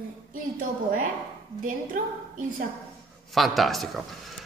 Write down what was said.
Il topo è dentro il sacco. Fantastico.